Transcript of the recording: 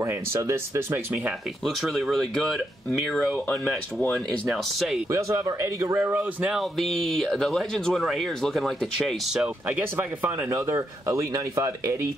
So this makes me happy. Looks really, really good. Miro Unmatched 1 is now saved. We also have our Eddie Guerreros. Now, the Legends one right here is looking like the Chase. So I guess if I could find another Elite 95 Eddie.